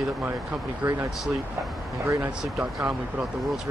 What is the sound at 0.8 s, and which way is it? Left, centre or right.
Speech, right.